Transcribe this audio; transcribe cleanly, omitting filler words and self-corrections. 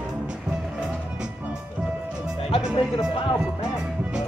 I've been making a pile for Matt.